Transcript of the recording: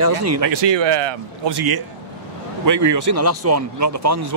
Isn't he? Like you see, obviously, we were seeing the last one, a lot of the fans.